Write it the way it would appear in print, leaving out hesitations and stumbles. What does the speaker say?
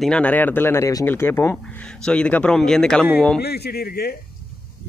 பார்த்தீங்கன்னா நிறைய இடத்துல நிறைய விஷயங்கள் கேட்போம். ஸோ இதுக்கப்புறம் இங்கேருந்து கிளம்புவோம். செடி இருக்குது.